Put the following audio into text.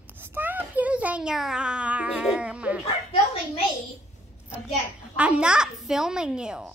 Stop using your arm. You're not filming me. Again. I'm not filming you.